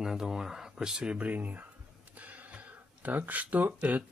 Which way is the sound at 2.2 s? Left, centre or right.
Right.